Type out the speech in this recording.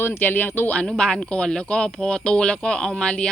ต้นจะเลี้ยงตู้อนุบาลก่อน แล้วก็พอโตแล้วก็เอามาเลี้ยง